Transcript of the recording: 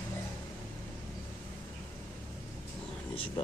Nah, ini sudah.